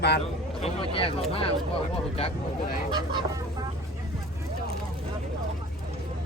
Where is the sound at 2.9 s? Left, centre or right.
Centre.